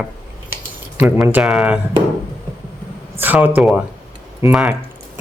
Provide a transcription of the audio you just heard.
หมึกมันจะ เข้าตัว มาก